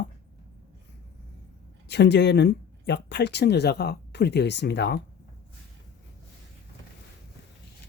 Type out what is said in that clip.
현재는 약 8천여 자가 풀이되어 있습니다.